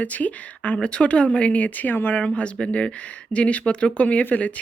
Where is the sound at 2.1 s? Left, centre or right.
Left.